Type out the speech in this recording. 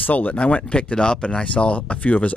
Sold it, and I went and picked it up, and I saw a few of his